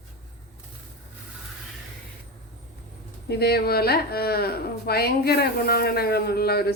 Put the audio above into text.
ഇതേപോലെ ഭയങ്കര ഗുണഗണങ്ങളുള്ള ഒരു